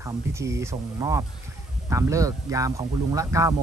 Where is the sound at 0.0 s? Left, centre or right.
Centre.